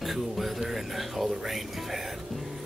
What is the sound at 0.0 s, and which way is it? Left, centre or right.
Music, centre.